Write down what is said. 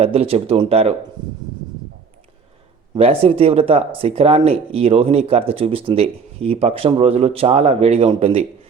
పెద్దలు చెబుతూ ఉంటారు. వేసవి తీవ్రత శిఖరాన్ని ఈ రోహిణీ కార్తె చూపిస్తుంది. ఈ పక్షం రోజులు చాలా వేడిగా ఉంటుంది.